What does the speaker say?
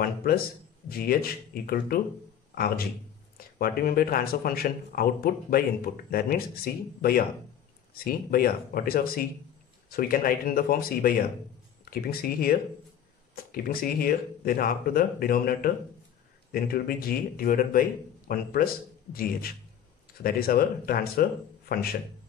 1 plus GH equal to RG. What do you mean by transfer function? Output by input. That means C by R. C by R. What is our C? So we can write it in the form C by R. Keeping C here, then R to the denominator, then it will be G divided by 1 plus GH. So that is our transfer function.